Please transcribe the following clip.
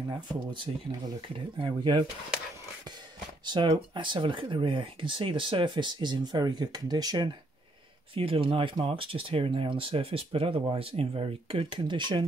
That forward so you can have a look at it. There we go. So let's have a look at the rear. You can see the surface is in very good condition. A few little knife marks just here and there on the surface, but otherwise in very good condition.